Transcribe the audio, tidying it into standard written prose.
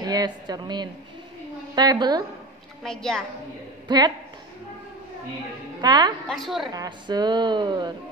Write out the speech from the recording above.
Yes, cermin. Table. Meja. Bed. Kasur. Kasur.